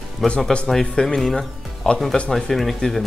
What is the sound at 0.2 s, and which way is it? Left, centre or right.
Speech, centre.